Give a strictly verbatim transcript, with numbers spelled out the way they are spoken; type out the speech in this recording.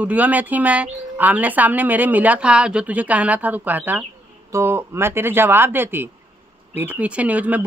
Studio में थी मैं, आमने सामने मेरे मिला था, जो तुझे कहना था तो कहता, तो मैं तेरे जवाब देती। पीठ पीछे न्यूज़ में।